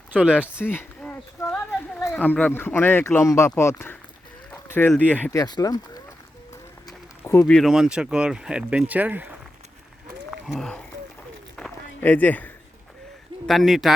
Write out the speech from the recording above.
চলে আসছি আমরা, অনেক লম্বা পথ ট্রেল দিয়ে হেঁটে আসলাম। খুবই রোমাঞ্চকর অ্যাডভেঞ্চার। এই যে তান্নি।